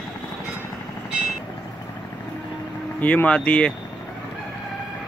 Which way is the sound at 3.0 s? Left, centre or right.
Centre.